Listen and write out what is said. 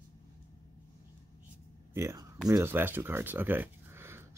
Yeah, maybe those last two cards. Okay.